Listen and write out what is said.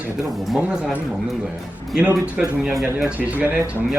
제대로 못 먹는 사람이 먹는 거예요. 이너 뷰티가 중요한 게 아니라 제 시간에 정량.